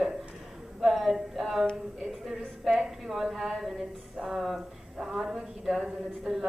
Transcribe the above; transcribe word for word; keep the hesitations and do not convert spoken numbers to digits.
But um, it's the respect we all have, and it's uh, the hard work he does, and it's the love.